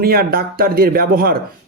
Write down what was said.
ডাক্তারদের ব্যবহার।